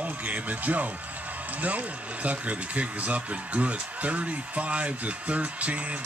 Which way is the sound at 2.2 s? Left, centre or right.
Right.